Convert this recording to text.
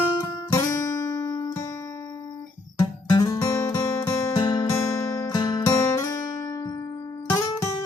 (no speech)